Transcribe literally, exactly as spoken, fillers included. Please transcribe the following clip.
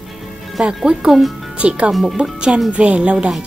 Và cuối cùng chỉ còn một bức tranh về lâu đài.